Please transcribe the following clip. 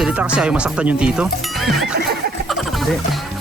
Salita kasi ayaw masaktan yung tito. Hindi.